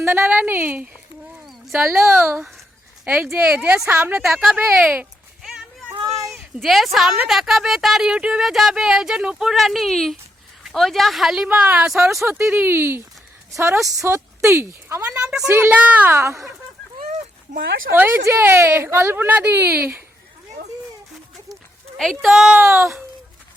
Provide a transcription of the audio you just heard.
চন্দনা রানী, চলো। এই যে যে সামনে তাকাবে, যে সামনে তাকাবে তার ইউটিউবে যাবে। ওই যে নুপুর রানী, ওই যে হালিমা, সরস্বতী, সরস্বতী, আমার নামটা শিলা, ওই যে কল্পনাদি, এই তো।